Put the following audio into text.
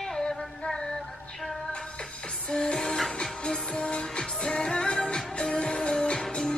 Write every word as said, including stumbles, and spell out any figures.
사랑했어 사랑으로.